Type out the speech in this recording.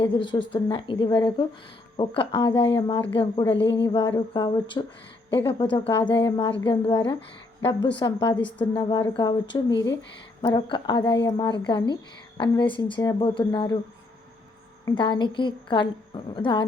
ఎదురు చూస్తున్న ఇదివరకు ఒక ఆదాయ మార్గం కూడా లేని వారు కావచ్చు, లేకపోతే ఒక ఆదాయ మార్గం ద్వారా డబ్బు సంపాదిస్తున్న వారు కావచ్చు, మీరే మరొక ఆదాయ మార్గాన్ని అన్వేషించబోతున్నారు. దానికి.